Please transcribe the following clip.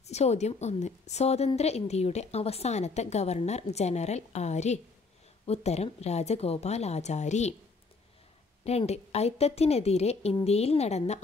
ചോദ്യം 1. സ്വതന്ത്ര ഇന്ത്യയുടെ അവസാനത്തെ ഗവർണർ ജനറൽ ആര്? ഉത്തരം രാജഗോപാലാചാരി. 2. അയിത്തത്തിനെതിരെ ഇന്ത്യയിൽ നടന്ന